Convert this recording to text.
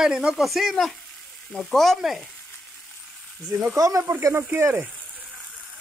Y no cocina, no come. Y si no come, porque no quiere.